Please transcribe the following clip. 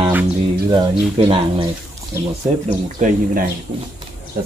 Làm thì bây giờ như cây làng này để mà xếp được một cây như thế này cũng thật.